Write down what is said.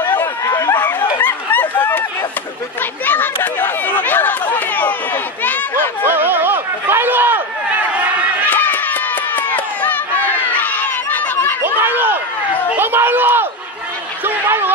Ô, Marlon! Ô, Marlon! Chama o Marlon.